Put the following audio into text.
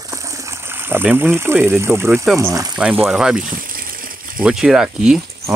Tá bem bonito ele, ele dobrou de tamanho. Vai embora, vai, bichinho. Vou tirar aqui.